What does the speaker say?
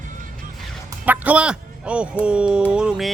ปัดเข้ามา โอ้โหลูกนี้